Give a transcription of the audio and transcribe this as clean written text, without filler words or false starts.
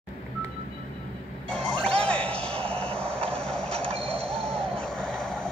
Finish!